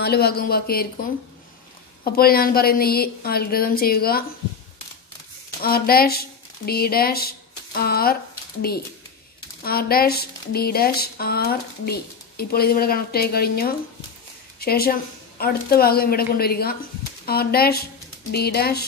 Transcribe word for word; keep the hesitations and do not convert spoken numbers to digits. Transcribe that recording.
നാല് ഭാഗവും ബാക്കിയായിരിക്കും. അപ്പോൾ ഞാൻ പറയുന്ന ഈ ആൽഗരിതം ചെയ്യുക. R dash D dash R D, R dash D dash R D. ഇപ്പോൾ ഇതിവിടെ കണക്ട് ആയി കഴിഞ്ഞു. ശേഷം അടുത്ത ഭാഗം ഇവിടെ കൊണ്ടുവരിക. R dash D dash.